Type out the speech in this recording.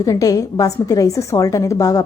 ఎందుకంటే basmati rice salt అనేది బాగా